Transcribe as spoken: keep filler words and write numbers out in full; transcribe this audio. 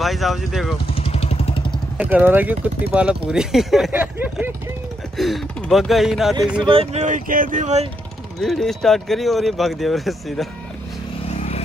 भाई साहब जी देखो करो रहा कि कुत्ती पाला पूरी भगा ही ना थे वीडियो भाई कह दी भाई वीडियो स्टार्ट करी और ये भाग दिया सीधा।